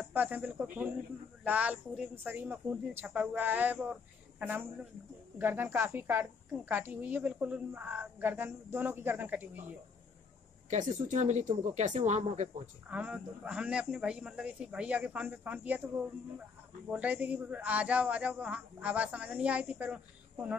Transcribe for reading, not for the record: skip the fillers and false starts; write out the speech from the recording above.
लथपथ है, बिल्कुल खून लाल, पूरे शरीर में खून छपा हुआ है और नाम गर्दन काफ़ी काटी हुई है, बिल्कुल गर्दन दोनों की गर्दन कटी हुई है। कैसे सूचना मिली तुमको, कैसे वहाँ मौके पहुँचे? हमने अपने भाई मतलब इसी भैया के फोन पे फोन किया तो वो बोल रहे थे कि आ जाओ आ जाओ, आवाज़ समझ में नहीं आई थी। फिर उन्होंने।